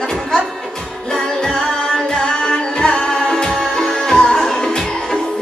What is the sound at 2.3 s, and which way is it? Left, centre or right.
Music, left.